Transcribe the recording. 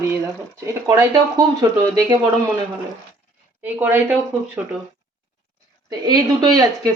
দিয়ে দেখাচ্ছে। এটা কড়াইটাও খুব ছোট, দেখে বড় মনে হলো, এই কড়াইটাও খুব ছোট। তো এই দুটোই আজকে।